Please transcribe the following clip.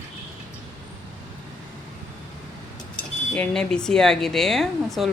ಎಣ್ಣೆ ಬಿಸಿಯಾಗಿದೆ. ಸ್ವಲ್ಪ.